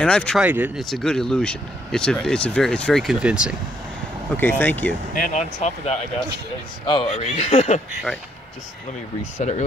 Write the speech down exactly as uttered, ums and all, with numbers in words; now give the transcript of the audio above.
And I've tried it, and it's a good illusion. It's a, Right. it's a very, it's very convincing. Okay, Um, thank you. And on top of that, I guess, is... Oh, I mean, All right. Just let me reset it real